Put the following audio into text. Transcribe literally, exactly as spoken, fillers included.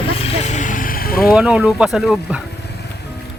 Puro ano, lupa sa loob.